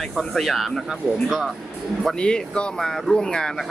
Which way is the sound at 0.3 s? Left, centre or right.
Centre.